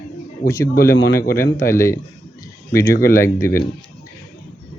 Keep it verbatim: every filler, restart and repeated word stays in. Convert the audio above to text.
উচিত বলে মনে করেন, তাহলে ভিডিওকে লাইক দিবেন।